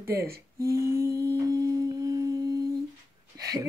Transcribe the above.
This.